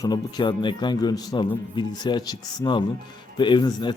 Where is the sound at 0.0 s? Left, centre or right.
Centre.